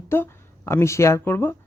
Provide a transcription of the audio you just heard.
আমি শেয়ার করব।